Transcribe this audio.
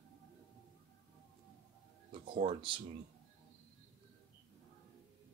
the cord soon.